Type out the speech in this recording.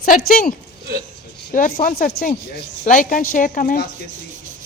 Searching your phone, searching. Like and share, comment.